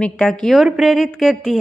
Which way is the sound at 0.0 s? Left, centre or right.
Centre.